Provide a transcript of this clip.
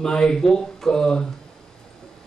My book.